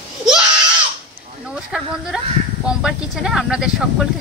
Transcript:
নমস্কার বন্ধুরা, পম্পার কিচেনে আপনাদের সকলকে।